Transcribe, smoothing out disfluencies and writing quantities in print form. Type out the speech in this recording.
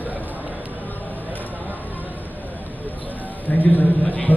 Thank you sir.